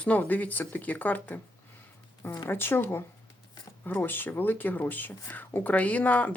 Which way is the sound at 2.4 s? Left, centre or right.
Left.